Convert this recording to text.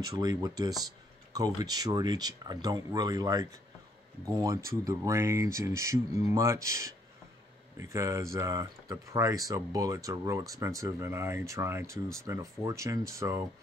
With this COVID shortage, I don't really like going to the range and shooting much because the price of bullets are real expensive and I ain't trying to spend a fortune. So